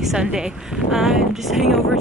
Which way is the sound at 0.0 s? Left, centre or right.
Centre.